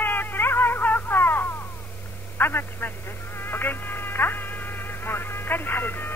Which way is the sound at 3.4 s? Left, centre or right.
Left.